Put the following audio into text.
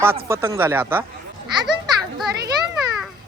पाच पतंग झाले आता. अजून पाच दोरे घ्या ना.